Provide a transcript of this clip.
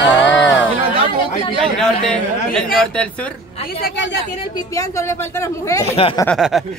El norte, el sur. Dice que él ya tiene el pipián, solo le faltan las mujeres.